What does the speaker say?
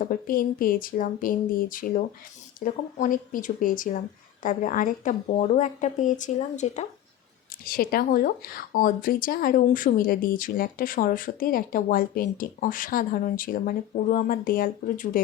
তারপর পেন পেয়েছিলাম, পেন দিয়েছিলো, এরকম অনেক কিছু পেয়েছিলাম। তারপরে আরেকটা বড় একটা পেয়েছিলাম যেটা, সেটা হলো অদ্রিজা আর অংশু মিলে দিয়েছিলো একটা সরস্বতীর একটা ওয়াল পেন্টিং, অসাধারণ ছিল, মানে পুরো আমার দেয়াল পুরো জুড়ে।